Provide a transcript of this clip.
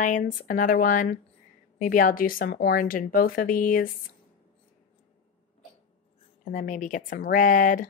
Another one. Maybe I'll do some orange in both of these. And then maybe get some red.